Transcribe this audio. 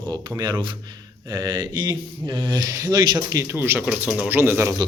Pomiarów. No i siatki tu już akurat są nałożone, zaraz do